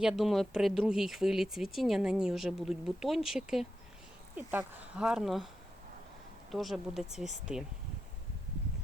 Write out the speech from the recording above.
Я думаю, при другій хвилі цвітіння на ній вже будуть бутончики. І так гарно теж буде цвісти.